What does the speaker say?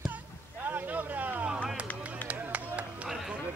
Tak, dobra!